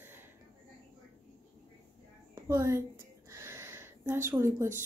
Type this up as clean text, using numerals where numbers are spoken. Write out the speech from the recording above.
But that's really what.